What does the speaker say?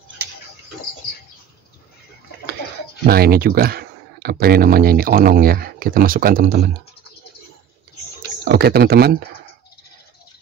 Nah, ini juga apa ini namanya, ini onong ya, kita masukkan teman-teman. Oke teman-teman.